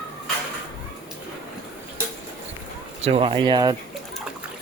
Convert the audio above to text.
જો અહીંયા.